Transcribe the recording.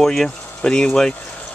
For you. But anyway,